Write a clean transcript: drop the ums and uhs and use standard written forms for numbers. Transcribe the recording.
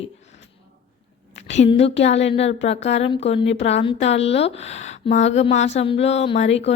Hindu calendar ప్రకారం కొన్ని ప్రాంతాల్లో మాఘమాసంలో, మరికొన్ని.